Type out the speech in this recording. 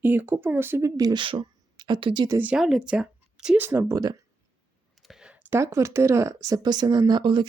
І купимо собі більшу, а то діти з'являться, тісно буде. Та квартира записана на Олексія.